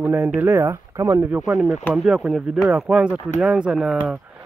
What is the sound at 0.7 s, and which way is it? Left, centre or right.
Speech, right.